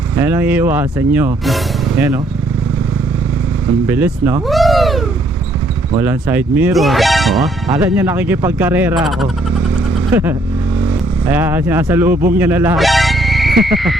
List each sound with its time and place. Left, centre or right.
0.2 s speech: centre
3.8 s speech: centre
11.3 s speech: centre